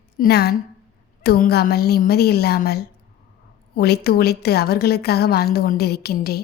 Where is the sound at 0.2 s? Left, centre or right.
Left.